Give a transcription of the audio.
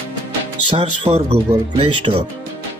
Search for Google Play Store.